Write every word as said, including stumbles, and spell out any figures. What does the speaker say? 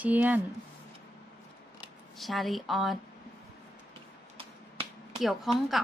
Chariot เกี่ยวข้องกับ